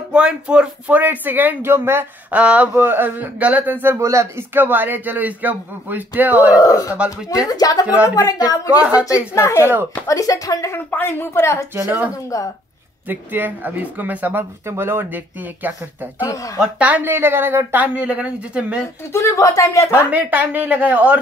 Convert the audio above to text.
4.448 second जो मैं अब गलत आंसर बोला। अब इसका बारे चलो इसका पूछते हैं और इसका सवाल पूछते हैं। मुझे तो ज्यादा बोलना पड़ेगा, मुझे इसे जीतना है। चलो और इसे ठंडा ठंडा पानी मुंह पर अच्छे से दूंगा। देखते हैं अभी इसको मैं सवाल पूछते हैं बोलो और देखते हैं क्या करता है, ठीक है। और टाइम नहीं लगाना, अगर टाइम नहीं लगाना जैसे मैं तूने बहुत टाइम लिया था। मैं टाइम नहीं लगाया और।